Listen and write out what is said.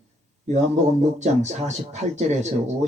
요한복음 6장 48절에서